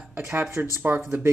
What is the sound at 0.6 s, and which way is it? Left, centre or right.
Speech, right.